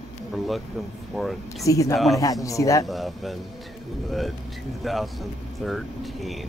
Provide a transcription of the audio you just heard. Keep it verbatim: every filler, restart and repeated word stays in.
We're looking for a See, he's not one had. You see that? eleven to a two thousand thirteen.